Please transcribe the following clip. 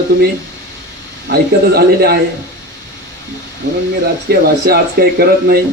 तुम्ही ऐकतच आलेले आहे, म्हणून मी राजकीय भाषा आज काही करत नाही.